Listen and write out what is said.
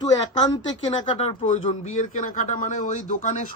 একটু একান্তে কেনাকাটার প্রয়োজন। বিয়ের কেনাকাটা মানে ওই দোকানে।